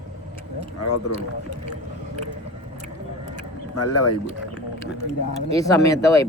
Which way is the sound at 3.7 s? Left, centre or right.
Left.